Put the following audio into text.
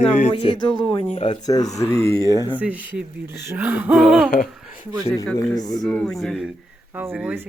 На моїй долоні. А це зріє. Це ще більше. Да. Ще ж Боже, яка вони будуть красуня. А ось.